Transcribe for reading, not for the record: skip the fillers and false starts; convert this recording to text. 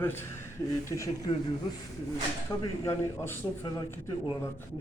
Evet, teşekkür ediyoruz. Tabii yani asrın felaketi olarak.